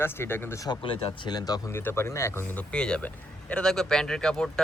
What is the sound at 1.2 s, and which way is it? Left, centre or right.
Speech, left.